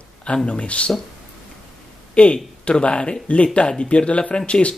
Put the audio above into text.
hanno messo e trovare l'età di Piero della Francesca.